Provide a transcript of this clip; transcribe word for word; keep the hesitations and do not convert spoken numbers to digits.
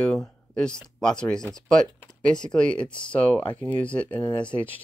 There's lots of reasons, but basically it's so I can use it in an S H T.